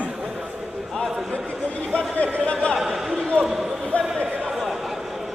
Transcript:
Non gli fate mettere la guardia, chiudi i gomiti, non gli fate mettere la guardia.